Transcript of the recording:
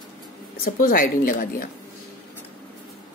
Suppose iodine लगा दिया।